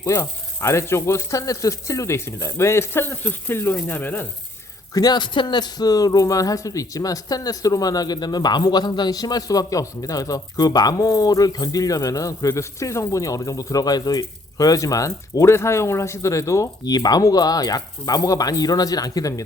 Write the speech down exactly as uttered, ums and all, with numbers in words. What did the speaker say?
고요. 아래쪽은 스테인레스 스틸로 되어 있습니다. 왜 스테인레스 스틸로 했냐면은 그냥 스테인레스로만 할 수도 있지만 스테인레스로만 하게 되면 마모가 상당히 심할 수밖에 없습니다. 그래서 그 마모를 견디려면은 그래도 스틸 성분이 어느 정도 들어가야 줘야지만 오래 사용을 하시더라도 이 마모가 약 마모가 많이 일어나지 않게 됩니다.